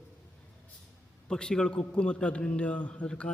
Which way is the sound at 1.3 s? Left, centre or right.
Centre.